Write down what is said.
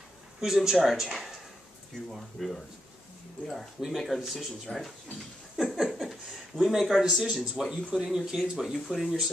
Who's in charge? You are. We are. We are. We make our decisions, right? We make our decisions. What you put in your kids, what you put in yourself.